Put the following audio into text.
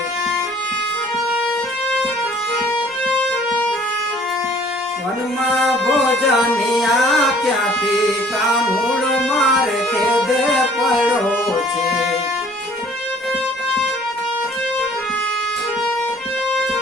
વનમાં ભોજનિયા ક્યાંથી કાનુડો મારે ખેદે પડ્યો છે.